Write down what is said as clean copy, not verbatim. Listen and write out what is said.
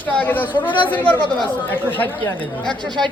টাকা কেজি। ছোটটা সিলভার কত পাচ্ছে? 160 টাকা কেজি। 160।